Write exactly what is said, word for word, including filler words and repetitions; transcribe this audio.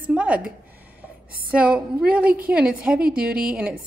mug. So really cute, and it's heavy duty, and it's